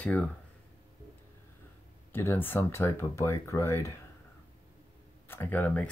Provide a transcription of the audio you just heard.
To get in some type of bike ride. I gotta make